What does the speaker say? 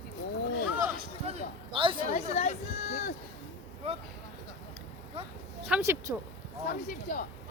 Nice. Nice nice. 30초. 30초.